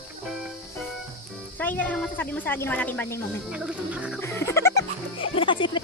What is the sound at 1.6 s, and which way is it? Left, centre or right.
Speech, centre.